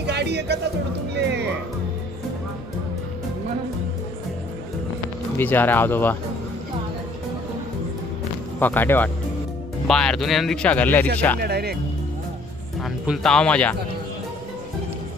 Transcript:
गाडी एकच सोडू तुमले. बिचारा आजोबा फकाटे वाट बाहेर दुनिया रिक्षा घालल्या रिक्षा. डायरेक्ट. आणि फुल ताव माझ्या.